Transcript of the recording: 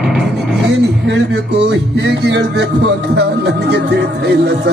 ನಿನಗೇನು ಹೇಳಬೇಕು, ಹೇಗೆ ಹೇಳಬೇಕು ಅಂತ ನನಗೆ ತಿಳಿತಾ ಇಲ್ಲ ಸರ್.